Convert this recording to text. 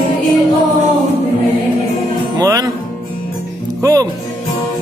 Muan. Khum.